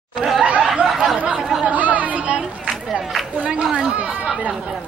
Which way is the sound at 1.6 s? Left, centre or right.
Right.